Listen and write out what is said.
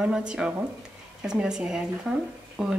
99 Euro. Ich lasse mir das hierher liefern. Und